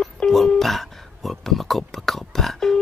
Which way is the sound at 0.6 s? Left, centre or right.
Centre.